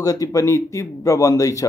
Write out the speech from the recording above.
गति पनि तीव्र बन्दैछ।